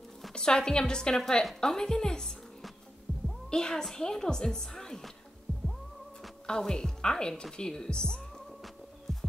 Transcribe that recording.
So I think I'm just gonna put, oh my goodness, it has handles inside. Oh wait, I am confused.